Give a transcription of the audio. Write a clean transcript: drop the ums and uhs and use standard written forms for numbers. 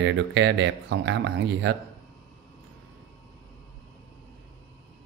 Được cái đẹp không ám ảnh gì hết.